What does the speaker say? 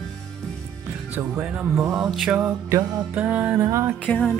So when I'm all choked up and I can't